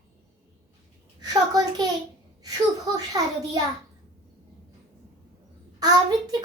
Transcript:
সকলকে শুভ শারদীয়া। আবৃত্তি।